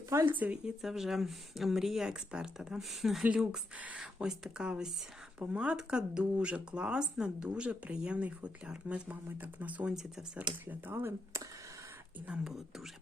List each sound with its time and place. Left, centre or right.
0.3 s speech: right
0.6 s speech: centre
3.3 s speech: centre
3.8 s speech: right
4.0 s speech: centre; by 9.9 s right
9.9 s speech: centre
10.3 s speech: right
12.5 s speech: centre